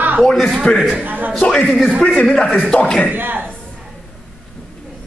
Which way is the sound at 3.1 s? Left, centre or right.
Right.